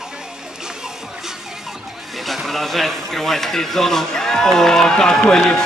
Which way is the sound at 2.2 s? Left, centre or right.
Centre.